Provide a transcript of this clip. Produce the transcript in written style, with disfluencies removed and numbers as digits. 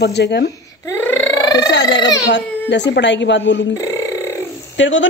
पक जाएगा ना, फिर से आ जाएगा बुखार जैसे पढ़ाई की बात बोलूंगी। तेरे को तो।